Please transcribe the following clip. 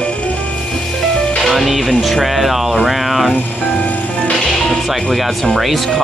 Uneven tread all around. Looks like we got some race